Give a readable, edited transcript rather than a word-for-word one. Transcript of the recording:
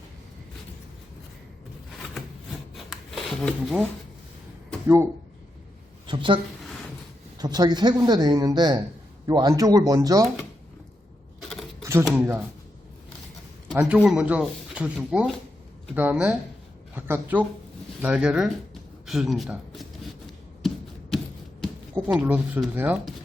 접어주고, 요 접착이 세 군데 되어 있는데 요 안쪽을 먼저 붙여줍니다. 안쪽을 먼저 붙여주고 그 다음에 바깥쪽 날개를 붙여줍니다. 꼭꼭 눌러서 붙여주세요.